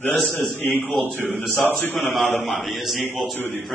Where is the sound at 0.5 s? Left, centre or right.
Left.